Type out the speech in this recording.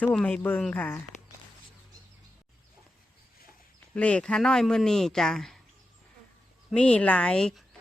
ซูมให้เบิงค่ะ เลขฮานอยมื้อนี้จ้ะ มีหลาย